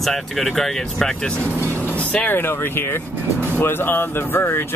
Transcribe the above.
I have to go to guard games practice. Saren over here was on the verge